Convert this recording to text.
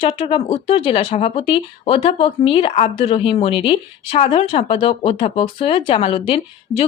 চট্টগ্রাম উত্তর জেলা সভাপতি অধ্যাপক মীর আব্দুর রহিম মনিরি, সাধারণ সম্পাদক অধ্যাপক সৈয়দ জামাল উদ্দিন,